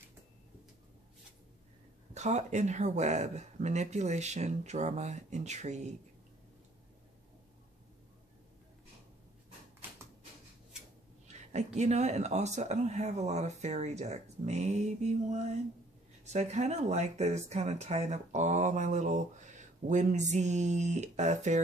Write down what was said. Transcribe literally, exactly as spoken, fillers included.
Caught in her web, manipulation, drama, intrigue. Like, you know, and also I don't have a lot of fairy decks, maybe one. So I kind of like that it's kind of tying up all my little whimsy uh, fairy.